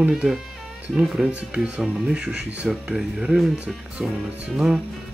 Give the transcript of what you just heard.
Іде. Ціну, в принципі, саму нижчу 65 гривень, це фіксована ціна.